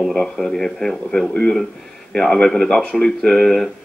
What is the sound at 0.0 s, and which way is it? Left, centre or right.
Speech, centre.